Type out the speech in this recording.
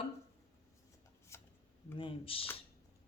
Neymiş?